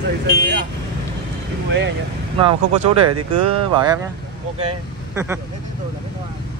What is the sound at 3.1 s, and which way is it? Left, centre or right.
Speech, right.